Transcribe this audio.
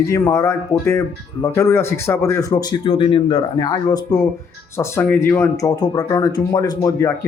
શ્રીજી મહારાજ પોતે લખેલું છે આ શિક્ષાપત્રી શ્લોક 77ની અંદર. અને આ જ વસ્તુ સત્સંગી જીવન ચોથું પ્રકરણ 44મો અધ્યાય. આખી.